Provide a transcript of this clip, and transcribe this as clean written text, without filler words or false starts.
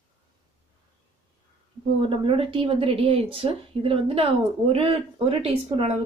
இப்போது நம்மளோட டீ வந்து ரெடி ஆயிடுச்சு. இதில் வந்து நான் ஒரு டீஸ்பூன் அளவுக்கு.